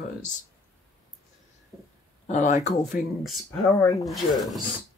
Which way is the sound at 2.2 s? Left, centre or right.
Left.